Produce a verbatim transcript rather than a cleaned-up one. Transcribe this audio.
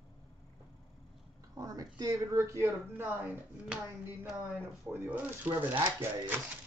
Connor McDavid, rookie out of nine ninety-nine for the Oilers. Whoever that guy is.